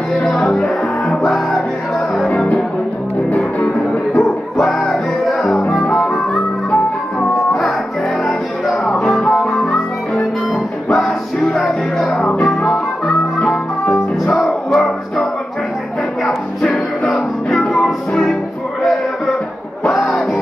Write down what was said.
Get up? Yeah, why get up? Why get up? Why can't I get up? Why should I get up? This whole world is going crazy. Think I should up. You're gonna sleep forever. Why?